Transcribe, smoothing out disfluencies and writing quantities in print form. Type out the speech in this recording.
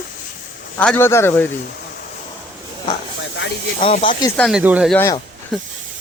આજ વધારે ભરી. આમાં પાકિસ્તાનની ધૂળ છે જો અહીંયા.